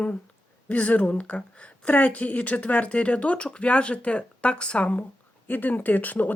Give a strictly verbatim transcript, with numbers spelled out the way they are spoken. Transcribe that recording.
візерунка. Третій і четвертий рядочок в'яжете так само, ідентично.